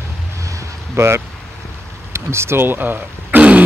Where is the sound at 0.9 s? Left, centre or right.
Right.